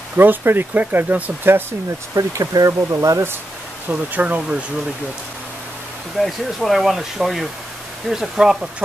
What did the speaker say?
Grows pretty quick. I've done some testing. It's pretty comparable to lettuce, so the turnover is really good. So guys, here's what I want to show you. Here's a crop of